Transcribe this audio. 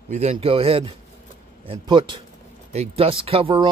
We then go ahead and put a dust cover